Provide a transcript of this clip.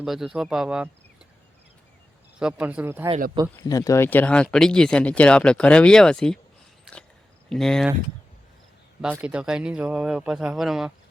બધું સોંપાવા સોંપણ શરૂ થાય લગભગ. ને તો અત્યારે હાંસ પડી ગઈ છે ને અત્યારે આપણે ઘરે આવી આવ્યા છીએ. ને બાકી તો કાંઈ નહીં, જો હવે પાછા સવારમાં.